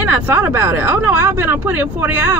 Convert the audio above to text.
And I thought about it. Oh no, I've been on put in 40 hours.